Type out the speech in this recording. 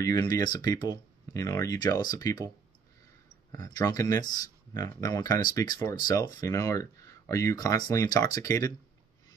You envious of people? You know, are you jealous of people? Drunkenness, that one kind of speaks for itself. You know, are you constantly intoxicated?